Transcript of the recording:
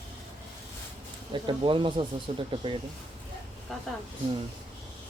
একটা বোয়াল মাছ আছে ছোট একটা প্যাকেটে। কাটা। হুম।